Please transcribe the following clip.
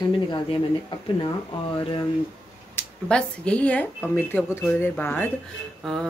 भी निकाल दिया मैंने अपना, और बस यही है। और मिलती हूँ आपको थोड़ी देर बाद।